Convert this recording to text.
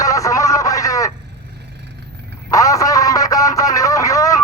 समजलं पाहिजे. बाळासाहेब आंबेडकरांचा निरोप घेऊन.